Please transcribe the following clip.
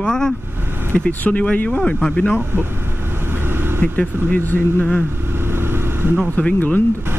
Are. If it's sunny where you are, it might be not, but it definitely is in the north of England.